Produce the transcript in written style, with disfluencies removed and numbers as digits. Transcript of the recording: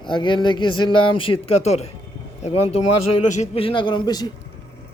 আগে লিখেছিলাম শীতকাতর, এখন তোমার শরীর শীত বেশি না গরম বেশি?